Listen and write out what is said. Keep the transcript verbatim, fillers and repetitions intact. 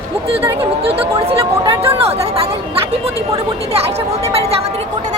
মুক্তিযোদ্ধারা কি মুক্তিযুদ্ধ করেছিল কোটার জন্য, যাতে তাদের নাতিপুতি পরবর্তীতে আইসা বলতে পারে যে আমাদেরকে কোটা?